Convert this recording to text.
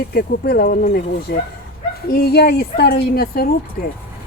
Купила, воно не гоже. І я із старої м'ясорубки.